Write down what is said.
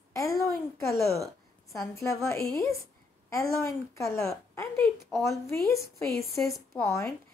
yellow in color. Sunflower is yellow in color and it always faces point.